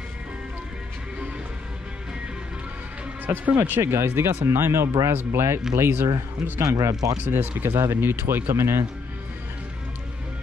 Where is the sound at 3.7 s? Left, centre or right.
Right.